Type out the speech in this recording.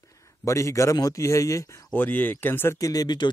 बड़ी ही गर्म होती है ये, और ये कैंसर के लिए भी जो।